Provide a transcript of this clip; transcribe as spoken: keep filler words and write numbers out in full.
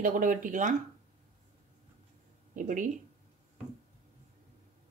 இதை கூட வெட்டிக்கலாம் இப்படி.